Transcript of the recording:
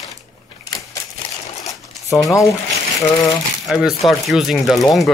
So now I will start using the longer